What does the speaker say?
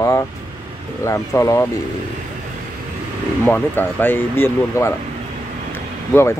Nó làm cho nó bị mòn hết cả tay biên luôn các bạn ạ. Vừa phải.